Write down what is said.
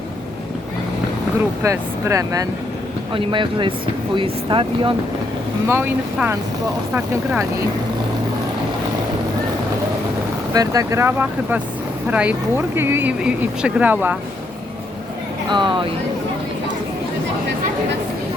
Grupę z Bremen. Oni mają tutaj swój stadion Moin Fans, bo ostatnio grali. Werda grała chyba z Freiburg i przegrała. Oj.